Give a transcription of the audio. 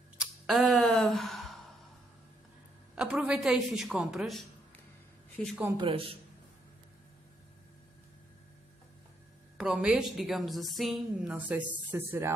Aproveitei e fiz compras. Fiz compras para o mês, digamos assim. Não sei se será